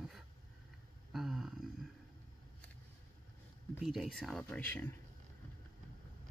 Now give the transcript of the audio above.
B-Day celebration.